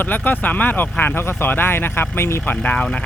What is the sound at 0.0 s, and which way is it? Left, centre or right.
Speech, left.